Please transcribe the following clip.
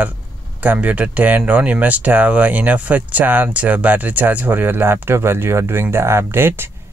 Computer turned on. You must have enough charge, battery charge for your laptop while you are doing the update.